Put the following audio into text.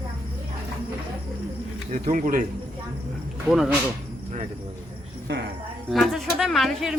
কোন না তো। মাছের সাথে মানুষের।